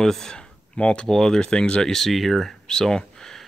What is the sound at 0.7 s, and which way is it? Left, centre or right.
Speech, left.